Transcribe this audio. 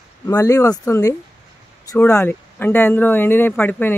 మళ్ళీ వస్తుంది, చూడాలి. అంటే అందులో ఎండినవి పడిపోయినాయి.